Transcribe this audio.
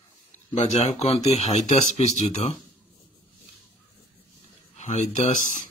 ବା ଯାହାକୁ କହନ୍ତି ହାଇଦାସପିସ୍ ଯୁଦ୍ଧ, ହାଇଦାସ।